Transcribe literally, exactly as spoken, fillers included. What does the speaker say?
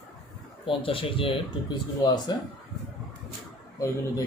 পঞ্চাশের যে টু পিসগুলো আছে ওইগুলো।